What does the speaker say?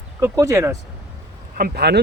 꺾꽂이 해놨어요. 한 반은.